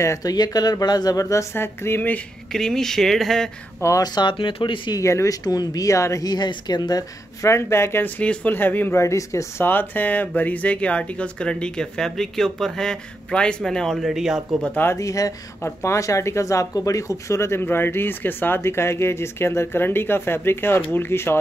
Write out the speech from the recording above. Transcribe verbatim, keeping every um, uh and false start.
है। तो ये कलर बड़ा ज़बरदस्त है, creamy creamy shade है और साथ में थोड़ी सी येलोइश टोन भी आ रही है इसके अंदर। Front back and sleeves full heavy embroideries के साथ हैं। बरीज़े के आर्टिकल्स करंडी के फैब्रिक के ऊपर हैं। प्राइस मैंने ऑलरेडी आपको बता दी है। और पांच आर्टिकल्स आपको बड़ी खूबसूरत एम्ब्रॉयडरीज़ के साथ दिखाए गए, जिसके अंदर करंडी का फैब्रिक है और वूल की शॉल।